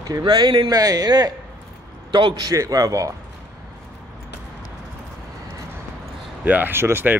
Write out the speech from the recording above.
Fucking raining, mate, innit? Dog shit weather. Yeah, should have stayed.